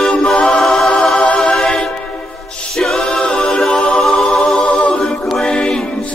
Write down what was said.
Mine? Should old acquaintance